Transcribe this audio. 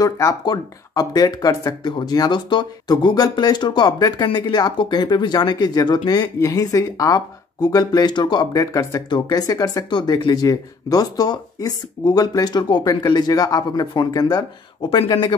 App को update कर सकते हो। जी हाँ दोस्तों, तो Google play store को अपडेट करने के लिए आपको कहीं पे भी जाने की जरूरत नहीं है, यहीं से ही आप Google play store को अपडेट कर सकते हो। कैसे कर सकते हो देख लीजिए दोस्तों। इस Google play store को ओपन कर लीजिएगा आप अपने फोन के अंदर। ओपन करने के